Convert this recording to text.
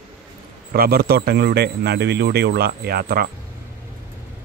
Rubber തോട്ടങ്ങളുടെ നടുവിലൂടെയുള്ള യാത്ര.